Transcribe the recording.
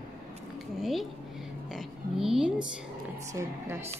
Okay, that means I said plus.